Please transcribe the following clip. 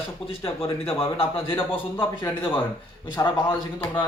125 টাকা করে নিতে পারবেন। আপনার যেটা পছন্দ আপনি সেটা নিতে পারেন। সারা বাংলাদেশে কিন্তু আমরা।